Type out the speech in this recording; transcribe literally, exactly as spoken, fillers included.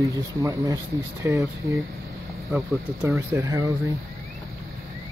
You just might match these tabs here up with the thermostat housing.